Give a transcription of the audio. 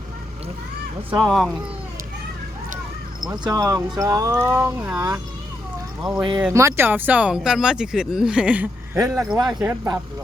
หมอซอง หมอซอง ซองหา หมอบ่เห็น หมอจอบส่องตอนหมอสิขึ้น เห็นแล้วก็ว่าแขนปับ